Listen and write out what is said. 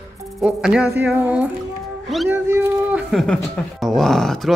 안녕하세요. 안녕하세요. 와, 들어와.